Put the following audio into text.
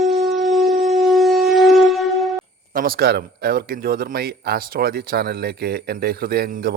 നമസ്കാരം, ഏവർക്കും ജ്യോതിർമയി ആസ്ട്രോളജി ചാനലിലേക്ക് എന്റെ ഹൃദയംഗമ.